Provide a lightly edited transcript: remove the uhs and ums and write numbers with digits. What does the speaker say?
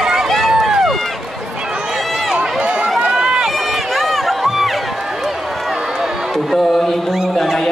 Untuk ibu dan ayah.